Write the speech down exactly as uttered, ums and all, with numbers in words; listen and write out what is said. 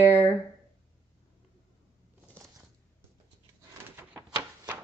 There.